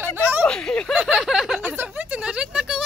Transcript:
Канал. Не забудьте нажать на колокольчик.